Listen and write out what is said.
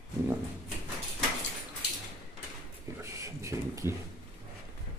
No. Już, dzięki.